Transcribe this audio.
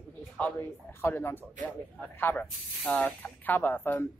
It is horizontal. Yeah, cover from.